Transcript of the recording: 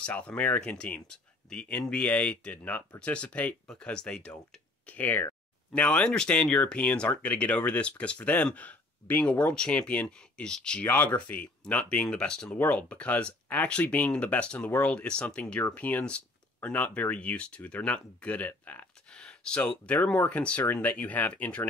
South American teams. The NBA did not participate because they don't care. Now, I understand Europeans aren't going to get over this because for them, being a world champion is geography, not being the best in the world, because actually being the best in the world is something Europeans are not very used to. They're not good at that. So they're more concerned that you have international